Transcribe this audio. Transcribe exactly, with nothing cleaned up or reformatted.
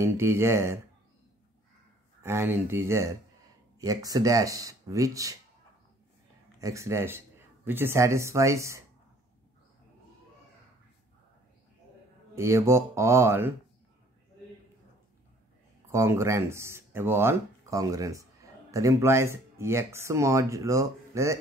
Integer an integer x dash which x dash which satisfies above all congruence above all congruence that implies x modulo లేదా.